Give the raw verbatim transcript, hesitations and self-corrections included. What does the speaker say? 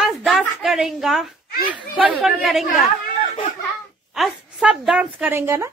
आज डांस करेगा, कौन कौन करेगा? आज सब डांस करेंगे ना?